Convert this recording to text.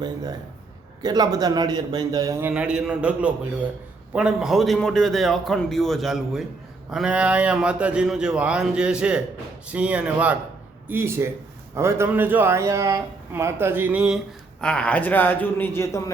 બાંધ્યા, કેટલા બધા નાળિયેર બાંધ્યા. અહીંયા નાળિયેરનો ઢગલો પડ્યો હોય, પણ સૌથી મોટી વાત એ અખંડ દીવો ચાલુ હોય. અને અહીંયા માતાજીનું જે વાહન જે છે સિંહ અને વાઘ એ છે. હવે તમને જો અહીંયા માતાજીની આ હાજરા હાજુરની જે તમને.